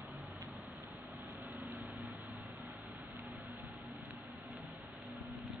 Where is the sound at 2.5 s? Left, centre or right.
Right.